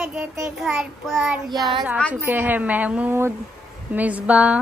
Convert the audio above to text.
घर पर। आ चुके हैं महमूद, मिसबा।